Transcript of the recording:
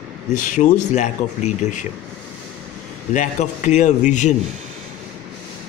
This shows lack of leadership, lack of clear vision.